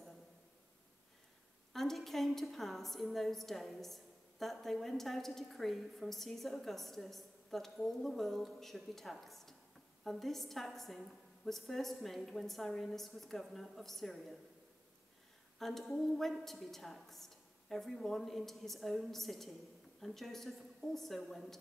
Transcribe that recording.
And it came to pass in those days that they went out a decree from Caesar Augustus that all the world should be taxed. And this taxing was first made when Cyrenius was governor of Syria. And all went to be taxed, every one into his own city. And Joseph also went